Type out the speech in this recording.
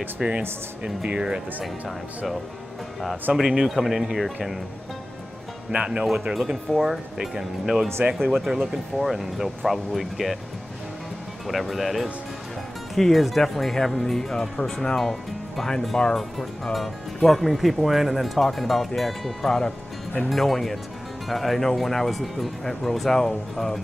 Experienced in beer at the same time. So somebody new coming in here can not know what they're looking for. They can know exactly what they're looking for, and they'll probably get whatever that is. Key is definitely having the personnel behind the bar welcoming people in and then talking about the actual product and knowing it. I know when I was at Roselle,